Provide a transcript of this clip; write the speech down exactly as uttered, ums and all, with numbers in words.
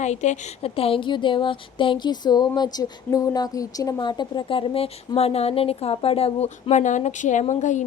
అయితే thank you దేవా, thank you so much. నువ్వు నాకు ఇచ్చిన మాట ప్రకారమే మా నాన్నని కాపాడావు. మా నాన్న క్షేమంగా.